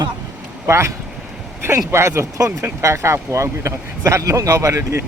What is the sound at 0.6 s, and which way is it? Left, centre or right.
Speech, right.